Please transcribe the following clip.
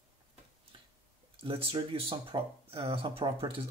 Let's review some properties.